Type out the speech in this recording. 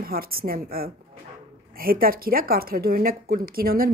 Հարցնեմ, հետաքրքիր է կարդալ, դու օրինակ կինոներ։